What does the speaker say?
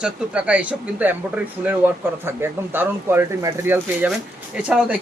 75 টাকা। এইসব কিন্তু এমব্রয়ডারি ফুলের ওয়ার্ক করা থাকবে, একদম দারুণ কোয়ালিটির ম্যাটেরিয়াল পেয়ে যাবেন। এছাড়াও।